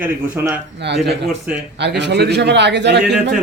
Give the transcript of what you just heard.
ঘোষণা যেটা করছে। আর কি 16 ডিসেম্বর আগে যারা কিনবেন।